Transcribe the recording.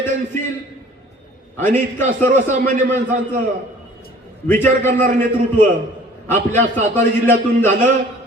संवेदनशील आणि इतका सर्वसामान्य माणसांचं विचार करणारं नेतृत्व आपल्या सातारा जिल्ह्यातून झालं.